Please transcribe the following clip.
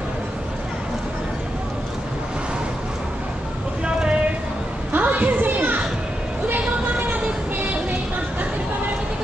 こちらです。あ、上のカメラですね。上今光ってるカメラ見てく